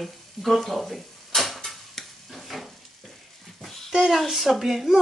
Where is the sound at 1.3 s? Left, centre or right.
Centre.